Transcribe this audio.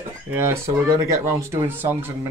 Yeah, so we're going to get round to doing songs in a minute.